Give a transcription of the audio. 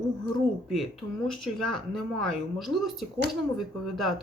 У групі, тому що я не маю можливості кожному відповідати.